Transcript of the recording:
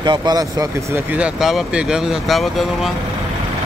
O para-choque, esse daqui já tava pegando, já tava dando uma.